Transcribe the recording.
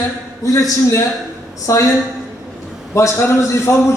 Bu iletişimle Sayın Başkanımız İrfan.